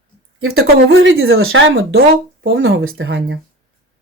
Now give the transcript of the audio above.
І в такому вигляді залишаємо до повного вистигання.